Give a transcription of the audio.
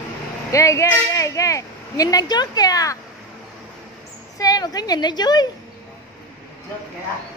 Ghê ghê ghê ghê. Nhìn đằng trước kìa. Xe mà cứ nhìn ở dưới.